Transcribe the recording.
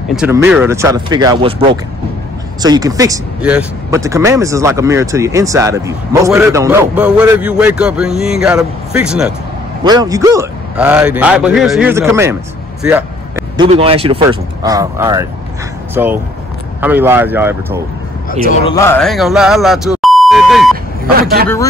Into the mirror to try to figure out what's broken so you can fix it. Yes. But the commandments is like a mirror to the inside of you. Most people don't know. But what if you wake up and you ain't gotta fix nothing? Well, you good. All right, then. All right, but here's the commandments. See, Doobie gonna ask you the first one. All right. So, how many lies y'all ever told? I told a lie. I ain't gonna lie. I lied to a I'm gonna keep it real.